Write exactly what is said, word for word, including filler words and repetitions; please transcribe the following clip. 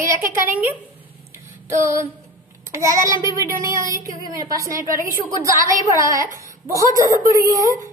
जाके करेंगे। तो ज्यादा लंबी वीडियो नहीं होगी क्योंकि मेरे पास नेटवर्क इशू कुछ ज्यादा ही बड़ा है, बहुत ज्यादा बढ़ गया है।